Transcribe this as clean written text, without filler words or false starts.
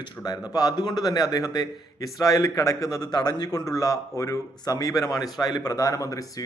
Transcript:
വെച്ചിട്ടുണ്ടായിരുന്നു. അപ്പോൾ അതുകൊണ്ട് തന്നെ അദ്ദേഹത്തെ ഇസ്രായേലിൽ കടക്കുന്നത് തടഞ്ഞുകൊണ്ടുള്ള ഒരു സമീപനമാണ് ഇസ്രായേലി പ്രധാനമന്ത്രി.